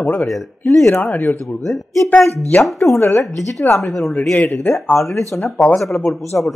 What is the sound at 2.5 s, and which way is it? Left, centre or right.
Speech, left.